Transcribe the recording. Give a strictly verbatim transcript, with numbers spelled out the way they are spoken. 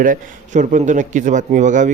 आहे. शेवटपर्यंत नक्कीच बातमी बघावी.